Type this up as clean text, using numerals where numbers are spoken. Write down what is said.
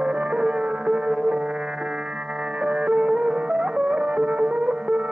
(no speech)